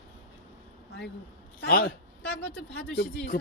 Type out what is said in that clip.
아이고, 딴 것도 봐주시지.